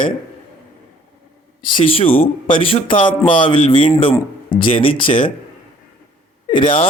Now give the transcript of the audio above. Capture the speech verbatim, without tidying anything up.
ശിശു പരിശുദ്ധാത്മാവിൽ വീണ്ടും ജനിച്ച്.